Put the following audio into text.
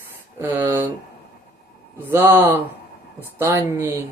За останні.